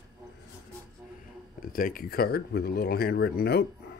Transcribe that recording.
A thank you card with a little handwritten note.